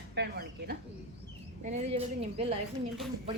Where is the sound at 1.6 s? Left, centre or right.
Right.